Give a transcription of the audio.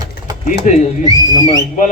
ಈತ ನಮ್ಮ ಇಕ್ಬಾಲ್.